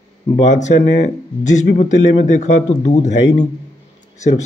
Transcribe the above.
बादशाह ने जिस भी पतीले में देखा तो दूध है ही नहीं, सिर्फ।